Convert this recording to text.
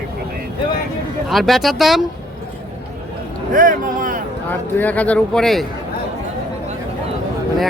আর বেচার দাম? আর 2-1 হাজার উপরে, মানে।